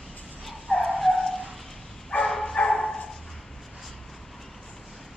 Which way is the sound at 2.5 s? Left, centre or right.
Left.